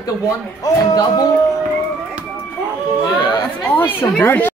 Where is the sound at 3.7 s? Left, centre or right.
Left.